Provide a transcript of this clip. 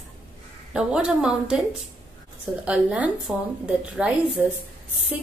Now what are mountains? So a landform that rises